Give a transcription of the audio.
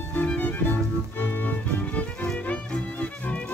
(no speech)